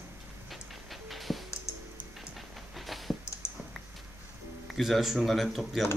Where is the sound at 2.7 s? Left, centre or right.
Centre.